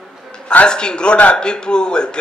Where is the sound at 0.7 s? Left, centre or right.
Left.